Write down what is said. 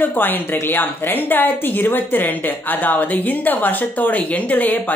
Coin இருக்கு இல்லையா, 2022, அதாவது இந்த வருஷத்தோட எண்ட்லயே.